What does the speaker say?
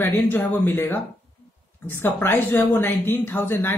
Variant जो है वो मिलेगा, जिसका प्राइस जो है वो 19,900।